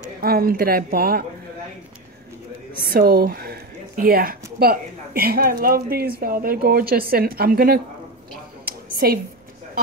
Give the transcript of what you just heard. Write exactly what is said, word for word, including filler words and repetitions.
um, that I bought. So yeah, but I love these, y'all. They're gorgeous, and I'm gonna save.